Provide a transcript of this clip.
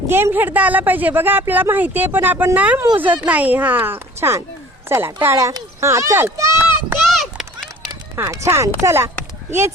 Game खेळता आला पाहिजे. बघा, आपल्याला माहिती आहे पण आपण ना मोजत नाही. हा, छान. चला, टाळ्या. हा, चल. हा, छान. चला ये.